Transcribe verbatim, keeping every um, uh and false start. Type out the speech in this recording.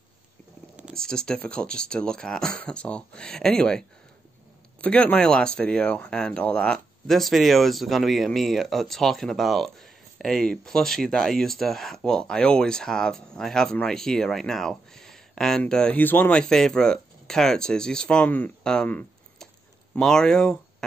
It's just difficult just to look at, that's all. Anyway, forget my last video and all that. This video is gonna be me uh, talking about a plushie that I used to, well, I always have. I have him right here, right now. And uh, he's one of my favorite characters. He's from um, Mario.